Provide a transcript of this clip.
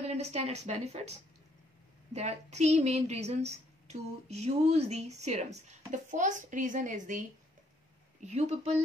Will understand its benefits. There are three main reasons to use the serums. The first reason is you people.